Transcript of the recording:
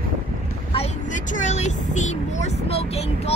I literally see more smoke and